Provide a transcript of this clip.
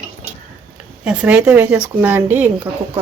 ఎసరైతే వేసేసుకున్నా అండి. ఇంకా కుక్కర్.